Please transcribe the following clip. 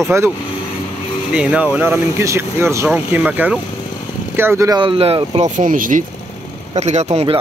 هادو اللي هنا وهنا راه ما يمكنش يرجعوهم كما كانوا، كيعاودوا لها ال plafond من جديد، كتلقى طوموبيل.